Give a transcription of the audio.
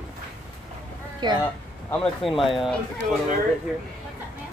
Here. I'm gonna clean my foot a little bit here.